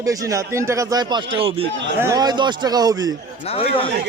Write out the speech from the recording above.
বেশি না, 3 টাকা যায় 5 টাকা হবি, 9-10 টাকা হবি।